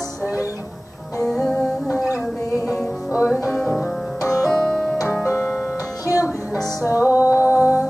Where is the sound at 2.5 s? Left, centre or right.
Left.